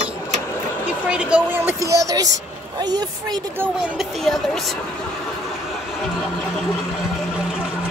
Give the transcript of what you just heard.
You afraid to go in with the others? Are you afraid to go in with the others?